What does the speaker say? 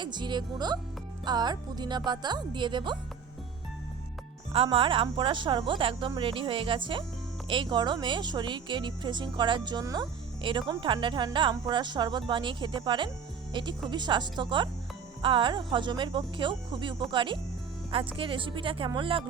জিরে গুঁড়ো আর পুদিনা পাতা দিয়ে দেব। আমার আমপোড়ার শরবত একদম রেডি হয়ে গেছে। এই গরমে শরীরকে রিফ্রেশিং করার জন্য এরকম ঠান্ডা ঠান্ডা আমপোড়ার শরবত বানিয়ে খেতে পারেন। এটি খুবই স্বাস্থ্যকর আর হজমের পক্ষেও খুবই উপকারী। আজকের রেসিপিটা কেমন লাগলো?